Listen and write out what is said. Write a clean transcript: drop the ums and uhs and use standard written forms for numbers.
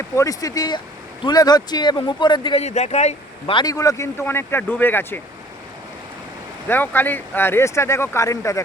পরিস্থিতি তুলে ধরছি এবং উপরের দিকে যদি দেখাই, বাড়িগুলো কিন্তু অনেকটা ডুবে গেছে। দেখো খালি রেসটা দেখো, কারেন্টটা দেখো।